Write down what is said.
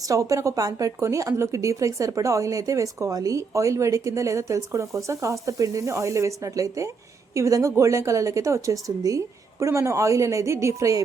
Stove పైన ఒక pan పెట్టుకొని అందులోకి డీప్ ఫ్రైకి సరిపడా ఆయిల్ అయితే వేసుకోవాలి. ఆయిల్ వేడెక్కిందా లేదా తెలుసుకోవడం కోసం కాస్త పిండిని ఆయిల్ వేసినట్లయితే ఈ విధంగా గోల్డెన్ కలర్లోకి అయితే వచ్చేస్తుంది. ఇప్పుడు మనం ఆయిల్ అనేది డీప్ ఫ్రై.